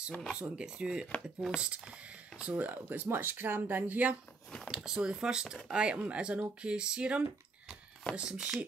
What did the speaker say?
So I can get through the post. So I've got as much crammed in here. So the first item is an OK serum. There's some sheep.